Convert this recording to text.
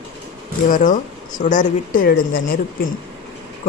இவரோ சுடர்விட்டு எழுந்த நெருப்பின்.